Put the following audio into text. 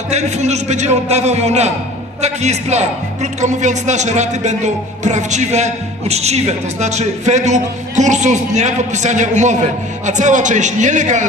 A ten fundusz będzie oddawał ją nam. Taki jest plan. Krótko mówiąc, nasze raty będą prawdziwe, uczciwe, to znaczy według kursu z dnia podpisania umowy. A cała część nielegalna.